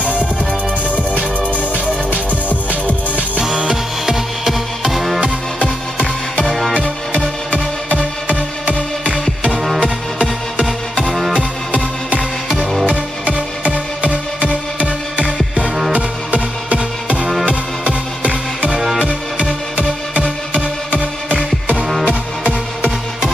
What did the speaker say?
(no speech)